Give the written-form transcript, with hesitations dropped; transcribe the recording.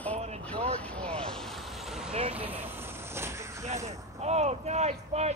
Pulling a George Floyd. He's losing it. Keep it together. Oh, nice fight.